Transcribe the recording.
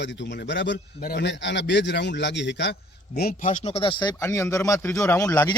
દીધું મને, બરાબર? અને આના બે જ રાઉન્ડ લાગી શક્યા. બૂમ ફાસ્ટનો કદાચ સાહેબ આની અંદરમાં ત્રીજો રાઉન્ડ લાગી.